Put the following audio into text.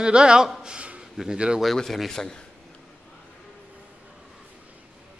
It out, you can get away with anything.